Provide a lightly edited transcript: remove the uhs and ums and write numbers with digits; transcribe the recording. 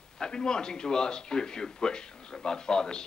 I've been wanting to ask you a few questions about Father